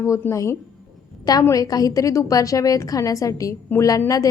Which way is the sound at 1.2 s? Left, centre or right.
Left.